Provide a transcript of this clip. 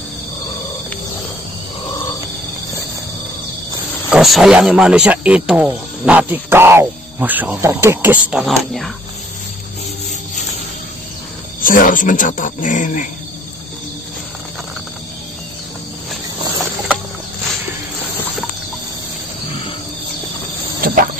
Kau sayangi manusia itu, nanti kau Masya Allah. Terkikis tangannya. Saya harus mencatatnya ini. Cepat.